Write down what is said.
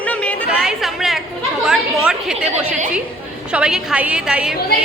Guys, আমরা এখন সবার পর খেতে বসেছি, সবাইকে খাইয়ে দাইয়ে।